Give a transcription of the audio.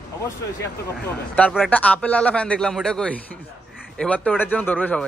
অবশ্যই শেয়ার তো করতে হবে। তারপর একটা আপেল আলা ফ্যান দেখলাম, ওটা কই? এবার তো ওটার জন্য ধরবে সবাই।